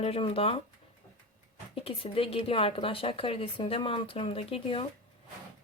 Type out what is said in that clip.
Da ikisi de geliyor arkadaşlar. Karidesim de mantarım da geliyor.